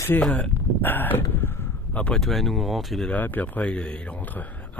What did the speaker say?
C'est après toi, nous on rentre, il est là, puis après il rentre.